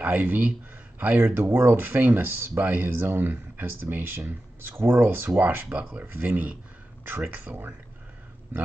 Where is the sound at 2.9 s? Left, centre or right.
Right.